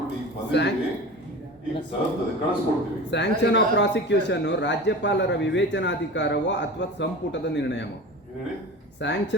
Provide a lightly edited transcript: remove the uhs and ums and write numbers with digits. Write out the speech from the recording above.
ಈಗ ಬಂದಿದ್ದೀವಿ, ಈಗ ತರ್ತದೆ, ಕಳಿಸ್ಕೊಡ್ತೀವಿ. Sanction of prosecution ರಾಜ್ಯಪಾಲರ ವಿವೇಚನಾಧಿಕಾರವೋ ಅಥವಾ ಸಂಪುಟದ ನಿರ್ಣಯವೋ? ಏನ್ ಹೇಳಿ? ಸ್ಯಾಂಕ್ಷನ್.